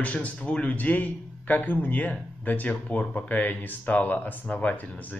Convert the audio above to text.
Большинству людей, как и мне, до тех пор, пока я не стала основательно.